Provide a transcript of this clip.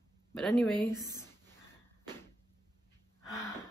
But anyways,